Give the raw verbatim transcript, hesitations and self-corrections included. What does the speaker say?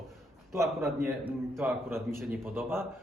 To akurat, nie, to akurat mi się nie podoba.